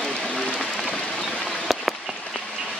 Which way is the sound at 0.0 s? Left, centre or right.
Centre.